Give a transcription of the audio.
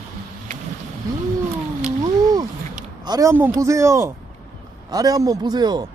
아래 한번 보세요. 아래 한번 보세요.